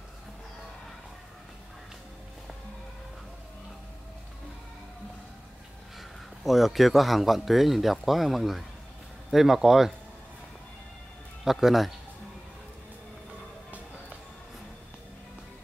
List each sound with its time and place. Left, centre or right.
5.9 s a man's voice: centre
11.5 s speech: centre